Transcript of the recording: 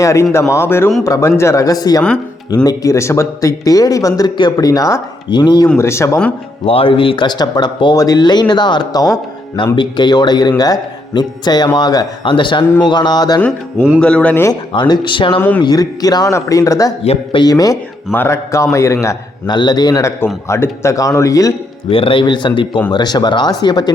அறிந்த மாபெரும் பிரபஞ்ச ரகசியம் இன்னைக்கு ரிஷபத்தை தேடி வந்திருக்கு அப்படின்னா இனியும் ரிஷபம் வாழ்வில் கஷ்டப்பட போவதில்லைன்னு தான் அர்த்தம். நம்பிக்கையோட இருங்க. நிச்சயமாக அந்த சண்முகநாதன் உங்களுடனே அனுக்ஷணமும் இருக்கிறான் அப்படின்றத எப்பயுமே மறக்காம இருங்க. நல்லதே நடக்கும். அடுத்த காணொளியில் விரைவில் சந்திப்போம். ரிஷப ராசியை பற்றி.